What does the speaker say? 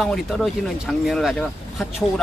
방울이 떨어지는 장면을 가지고 화초라고.